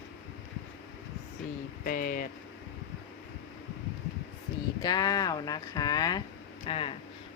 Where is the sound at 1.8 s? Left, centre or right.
Left.